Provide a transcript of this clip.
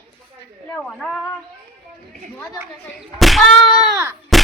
એટલે ઓના. આ!